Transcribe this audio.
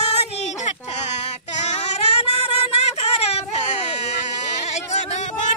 घट्टा।